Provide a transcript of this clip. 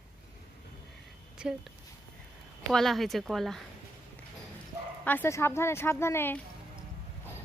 কলা হয়েছে, কলা। আচ্ছা, সাবধানে সাবধানে।